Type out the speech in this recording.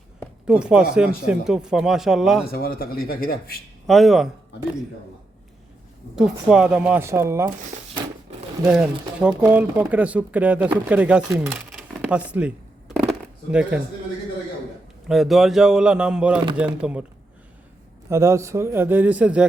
Tuffah, same same Tuffah, মাশাআল্লাহ। سوى له تغليفه كذا. আইওয়া। حبيبي انت والله. Tuffah দা মাশাআল্লাহ। দেখেন সকল প্রকারের সুক্করে, এটা সুক্করে গাছিমি আসলি। দেখেন। দরজাওয়ালা নাম্বার ওয়ান জেন্তমর। এদের।